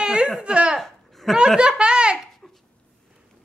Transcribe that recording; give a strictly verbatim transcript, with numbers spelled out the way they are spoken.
What the heck?